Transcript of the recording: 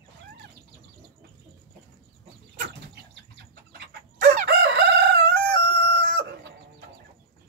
(no speech)